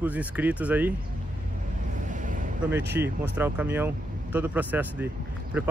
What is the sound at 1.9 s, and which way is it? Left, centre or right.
Vehicle, right.